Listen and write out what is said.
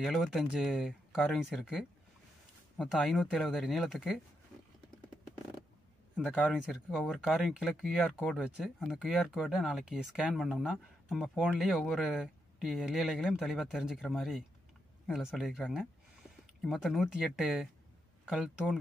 75 carvings இருக்குது. மொத்தம் 570 அடி நீளத்துக்கு இந்த கார்விங்ஸ் இருக்குது. ஒவ்வொரு கார்விங் கீழே QR code வச்சு அந்த QR கோடை நாளைக்கு ஸ்கேன் பண்ணோம்னா நம்ம ஃபோன்லேயே ஒவ்வொரு லீலைகளையும் தெளிவாக தெரிஞ்சுக்கிற மாதிரி இதில் சொல்லியிருக்கிறாங்க. மொத்தம் 108 கல் தூண்.